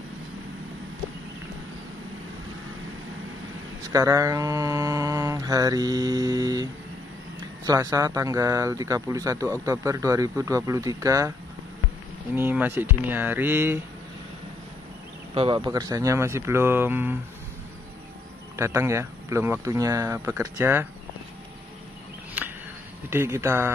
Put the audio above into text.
Sekarang hari Selasa tanggal 31 Oktober 2023. Ini masih dini hari. Bapak pekerjanya masih belum datang ya, belum waktunya bekerja. Jadi kita